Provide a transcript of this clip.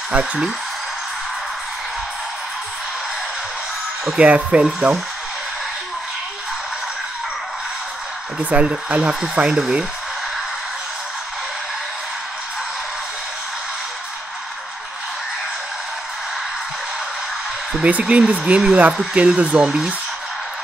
actually. Okay, I fell down. I guess I'll have to find a way. So basically in this game you have to kill the zombies.